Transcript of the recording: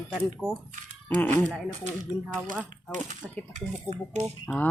Tan ko. Lain akong ginhawa. Aw, sakit akong buko-buko.